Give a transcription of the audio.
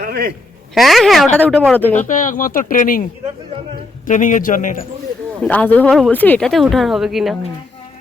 হ্যাঁ হ্যাঁ, ওটাতে উঠে পড়ো তুমি। একমাত্র ট্রেনিং এর জন্য এটা। দাদু আবার বলছে এটাতে ওঠার হবে কিনা।